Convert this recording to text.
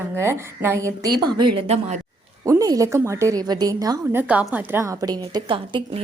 நான் என் தீபாவை இழந்த மாதிரி உன்னை இழக்க மாட்டேன் ரேவதி, நான் உன்னை காப்பாத்துறேன் அப்படின்னுட்டு கார்த்திக்.